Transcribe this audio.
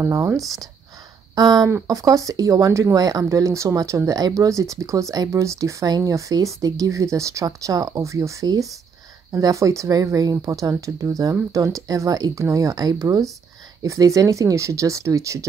Pronounced. Of course, you're wondering why I'm dwelling so much on the eyebrows. It's because eyebrows define your face. They give you the structure of your face, and therefore it's very, very important to do them. Don't ever ignore your eyebrows. If there's anything you should just do, it should